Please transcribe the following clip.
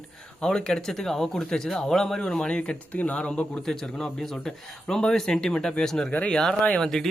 அவளுக்கு கிடைச்சதுக்கு அவள் கொடுத்து வச்சது, அவளை மாதிரி ஒரு மனைவி கிடைச்சதுக்கு நான் ரொம்ப கொடுத்து வச்சிருக்கணும் அப்படின்னு சொல்லிட்டு ரொம்பவே சென்டிமெண்ட்டாக பேசினு இருக்காரு. யாரா இவன் திடீர்.